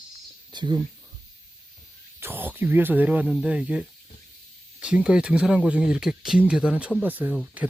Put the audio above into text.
지금 저기 위에서 내려왔는데 이게 지금까지 등산한 거 중에 이렇게 긴 계단은 처음 봤어요.